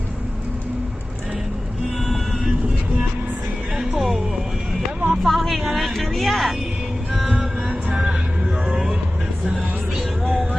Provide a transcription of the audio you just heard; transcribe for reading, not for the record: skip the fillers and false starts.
โอ้โห แล้วมอฟังเพลงอะไรคะเนี่ย 4 โมง.